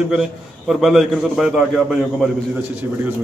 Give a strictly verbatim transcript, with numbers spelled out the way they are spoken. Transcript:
करें और bell icon को दबाएं ताकि आप भाइयों को हमारी मजीद अच्छी अच्छी वीडियोज़।